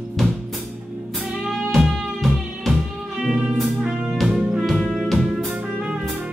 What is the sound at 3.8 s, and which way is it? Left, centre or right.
Music, centre.